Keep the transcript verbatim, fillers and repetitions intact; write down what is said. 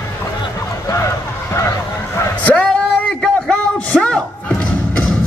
再来一个好球。